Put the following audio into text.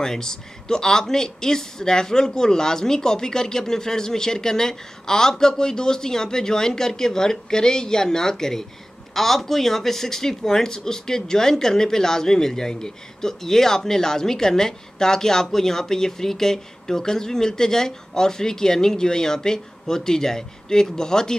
Points. तो आपने इस रेफरल को लाजमी कॉपी करके अपने फ्रेंड्स में शेयर करना है। आपका कोई दोस्त यहाँ पे ज्वाइन करके वर्क करे या ना करे, आपको यहाँ पे 60 पॉइंट्स उसके ज्वाइन करने पे लाजमी मिल जाएंगे। तो ये आपने लाजमी करना है ताकि आपको यहाँ पे ये फ्री के टोकन्स भी मिलते जाए और फ्री की अर्निंग जो है यहाँ पे होती जाए। तो एक बहुत ही